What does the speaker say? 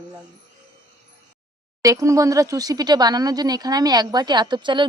দেখুন বন্ধুরা, চুষি পিঠে বানানোর জন্য এখানে আমি এক বাটি আতপ চালের